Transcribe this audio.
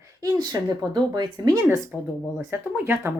Іншим не подобається, мені не сподобалося, тому я там.